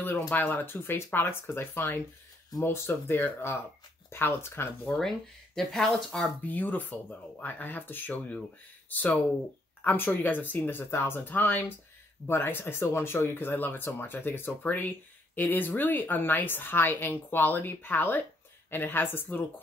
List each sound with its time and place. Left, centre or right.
0.3 s speech: left
4.9 s speech: centre
6.4 s a woman's voice: left
8.8 s a sound: left
9.8 s a woman's voice: left